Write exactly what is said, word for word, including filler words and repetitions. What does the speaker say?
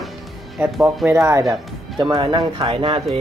AdBlock ไม่ได้แบบจะมานั่งถ่ายหน้าตัวเอง